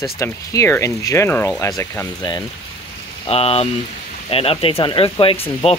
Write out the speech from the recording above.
System here in general as it comes in. And updates on earthquakes and volcanoes.